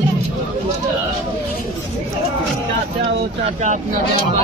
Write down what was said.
চাচা ও চাচা আপনার।